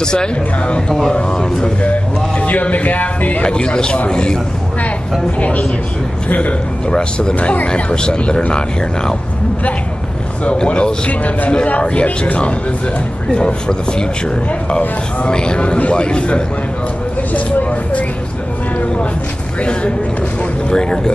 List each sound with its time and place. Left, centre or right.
0.0 s a man's voice: centre
2.4 s speech: left
3.4 s speech: left
5.4 s speech: left
6.9 s speech: left
10.4 s speech: left
15.2 s speech: left
17.3 s vehicle: left
19.6 s speech: left
20.7 s speech: centre